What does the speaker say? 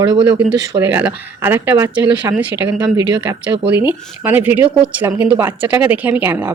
বড় বলে ও কিন্তু সরে গেল। আর একটা বাচ্চা হলো সামনে, সেটা কিন্তু আমি ভিডিও ক্যাপচার করিনি, মানে ভিডিও করছিলাম কিন্তু বাচ্চাটাকে দেখে আমি ক্যামেরা।